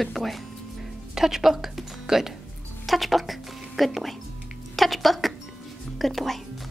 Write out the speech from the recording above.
Good boy. Touch book. Good. Touch book. Good boy. Touch book. Good boy.